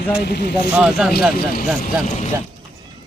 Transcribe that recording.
যাই দেখি গাড়ি। হ্যাঁ, যান যান যান যান যান যান।